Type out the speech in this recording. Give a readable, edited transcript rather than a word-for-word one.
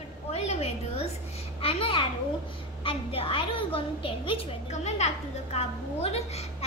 All the weathers and an arrow, and the arrow is going to tell which weather. Coming back to the cardboard.